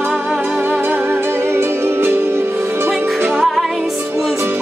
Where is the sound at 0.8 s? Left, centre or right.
Right.